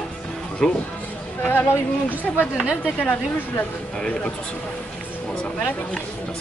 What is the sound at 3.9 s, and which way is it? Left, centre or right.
Speech, centre.